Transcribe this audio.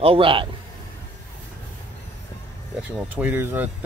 All right. Got your little tweeters right